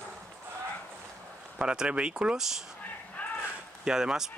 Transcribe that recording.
Para tres vehículos. Y además